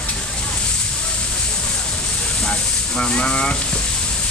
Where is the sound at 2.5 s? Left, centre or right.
Centre.